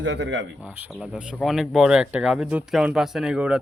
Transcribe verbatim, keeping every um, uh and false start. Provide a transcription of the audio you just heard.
জাতের গাভী। মাশাআল্লাহ দর্শক, অনেক বড় একটা গাভী। দুধ কেমন পাচ্ছেন এই গরুটা?